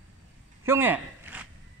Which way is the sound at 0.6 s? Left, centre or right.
Centre.